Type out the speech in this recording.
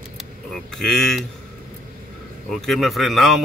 Okay. Okay, my friend, now I'm